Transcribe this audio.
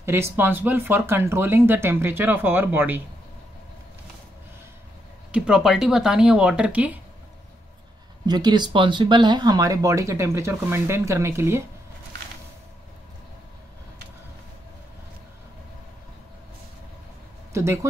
Responsible for controlling the temperature of our body. की property बतानी है वाटर की जो कि रिस्पॉन्सिबल है हमारे बॉडी के टेम्परेचर को मेंटेन करने के लिए। तो देखो।